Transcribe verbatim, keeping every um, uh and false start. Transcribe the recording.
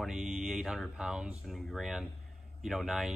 twenty-eight hundred pounds, and we ran, you know, nine.